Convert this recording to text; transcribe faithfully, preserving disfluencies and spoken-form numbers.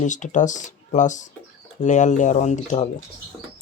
Status plus layer layer one দিতে হবে।